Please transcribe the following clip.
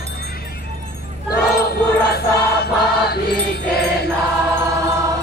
To pura sapha bi kena.